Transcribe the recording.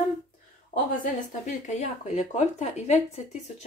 Ova zeljasta biljka jako je ljekovita i već se tisuća